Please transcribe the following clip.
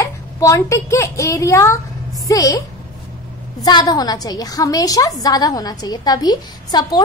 Pontic के area से ज्यादा होना चाहिए, हमेशा ज्यादा होना चाहिए, तभी सपोर्ट।